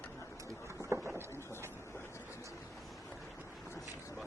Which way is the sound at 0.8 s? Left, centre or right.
Right.